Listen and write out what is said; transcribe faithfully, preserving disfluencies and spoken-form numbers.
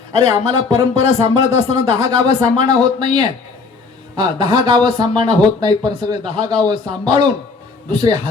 अरे, आम्हाला परंपरा सांभाळत असताना दहा गावं सांभाळणं होत नाहीये. हा, दहा गावं सांभाळणं होत नाही, पण सगळे दहा गावं सांभाळून दुसरे.